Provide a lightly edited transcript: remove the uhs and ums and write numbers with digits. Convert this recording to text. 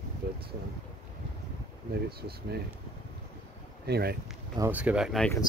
But maybe it's just me. Anyway, let's go back. Now you can